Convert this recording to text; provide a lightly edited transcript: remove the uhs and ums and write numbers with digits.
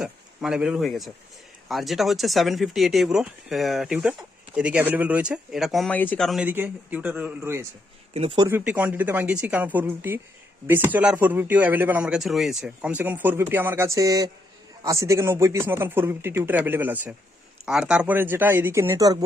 মাল অ্যাভেলেবল হয়ে গেছে। আর যেটা হচ্ছে 750 এটি এগুলো টিউটার এদিকে অ্যাভেলেবেল রয়েছে। এটা কম মাগিয়েছি কারণ এদিকে টিউটার রয়েছে, কিন্তু 450 কোয়ান্টিটিতে মাগিয়েছি কারণ 450 বেশি চলে, আর 450ও অ্যাভেলেবেল আমার কাছে রয়েছে। কমসে কম 450 আমার কাছে 80 থেকে 90 পিস মতন 450 টিউটার অ্যাভেলেবেল আছে। আর তারপরে যেটা এদিকে নেটওয়ার্ক।